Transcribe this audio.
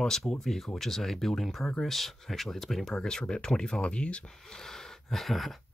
Support vehicle, which is a build in progress. Actually, it's been in progress for about 25 years.